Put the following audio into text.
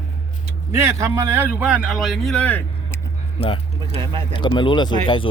เนี่ยทำมาแล้วอยู่บ้านอร่อยอย่างนี้เลย นะ ไม่เคยแม่แต่ ก็ไม่รู้ละสูตรใครสูตร